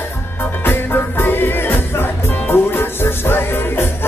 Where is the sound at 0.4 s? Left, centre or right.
Left.